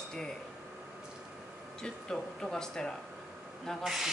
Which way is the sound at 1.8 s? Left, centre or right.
Centre.